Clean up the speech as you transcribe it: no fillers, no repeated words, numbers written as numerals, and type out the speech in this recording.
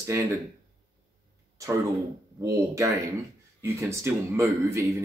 Standard Total War game, you can still move even